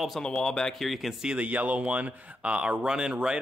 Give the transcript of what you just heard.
Bulbs on the wall back here, you can see the yellow one are running right